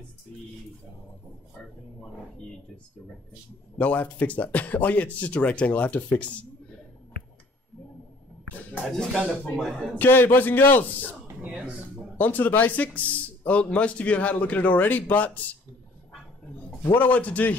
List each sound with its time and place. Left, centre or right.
3.7 s speech: left
8.8 s speech: centre
9.9 s a man's voice: left
11.4 s speech: right
12.2 s speech: left
16.9 s speech: left